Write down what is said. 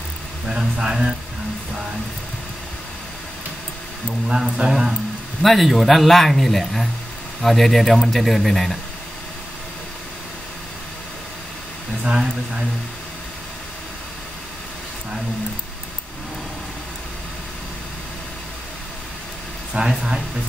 ไปทางซ้ายนะทางซ้าย ลงล่างซ้ายล่าง น่าจะอยู่ด้านล่างนี่แหละนะเอาเดี๋ยวมันจะเดินไปไหนนะ ไปซ้ายไปซ้ายลง ซ้ายลงเลย ซ้ายซ้ายไป